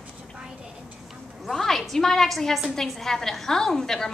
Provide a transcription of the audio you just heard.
Divide it into numbers. Right. You might actually have some things that happen at home that